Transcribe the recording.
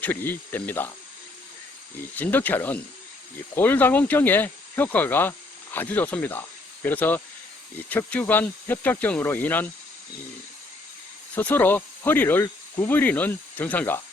추출이 됩니다. 이 진덕혈은 이 골다공증에 효과가 아주 좋습니다. 그래서 이 척추관 협착증으로 인한 스스로 허리를 구부리는 증상과